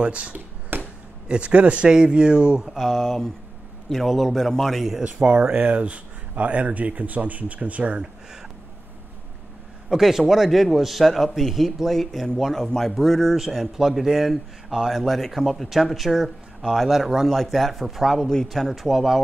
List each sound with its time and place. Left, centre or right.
0.0 s speech: right
0.7 s a sound: right
1.3 s a man's voice: right; by 5.0 s centre
5.0 s speech: centre
9.8 s a man's voice: centre
13.4 s a man's voice: centre
18.8 s a man's voice: centre